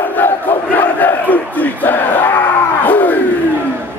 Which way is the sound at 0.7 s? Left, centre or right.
Left.